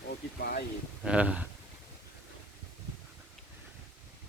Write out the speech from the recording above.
โอ้ คิดไว้ เออ